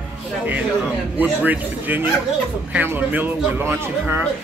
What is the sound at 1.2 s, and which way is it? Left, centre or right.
A woman's voice, right.